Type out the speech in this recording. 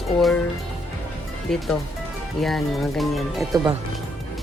Or dito. Yan, mga ganyan. Ito ba?